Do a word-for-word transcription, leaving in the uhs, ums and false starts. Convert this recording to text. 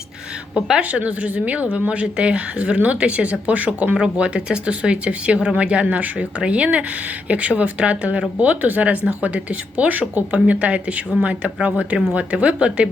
По-перше, ну, зрозуміло, ви можете звернутися за пошуком роботи. Це стосується всіх громадян нашої країни. Якщо ви втратили роботу, зараз знаходитесь в пошуку, пам'ятайте, що ви маєте право отримувати виплати.